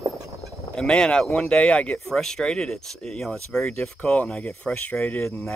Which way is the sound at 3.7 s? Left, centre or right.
Centre.